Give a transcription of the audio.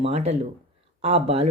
మాటలు ఆ బాలుడు.